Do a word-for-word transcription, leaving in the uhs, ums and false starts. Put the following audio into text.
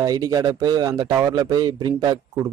ID கார்டை போய் அந்த டவரில் போய் பிரிங் பேக் கொடுக்கணும்.